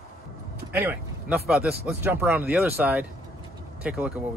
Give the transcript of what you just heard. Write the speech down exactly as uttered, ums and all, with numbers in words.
Anyway, enough about this. Let's jump around to the other side, take a look at what we